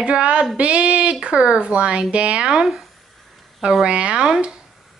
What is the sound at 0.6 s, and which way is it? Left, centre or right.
Speech, right.